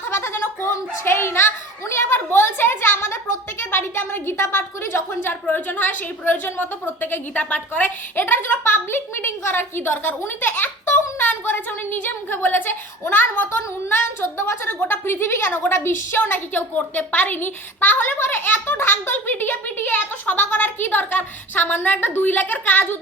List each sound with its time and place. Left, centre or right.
0.1 s a sound: left
0.7 s a child's voice: left
8.1 s a woman's voice: left